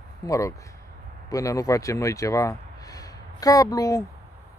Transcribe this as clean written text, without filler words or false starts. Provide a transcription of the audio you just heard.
Mă rog, până nu facem noi ceva. Cablu.